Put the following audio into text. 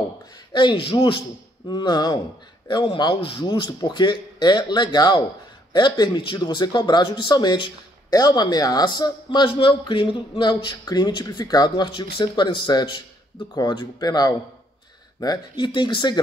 É injusto? Não. É um mal justo, porque é legal. É permitido você cobrar judicialmente. É uma ameaça, mas não é o crime tipificado no artigo 147 do Código Penal, né? E tem que ser